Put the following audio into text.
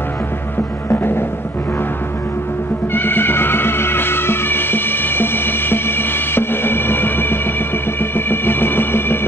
(no speech)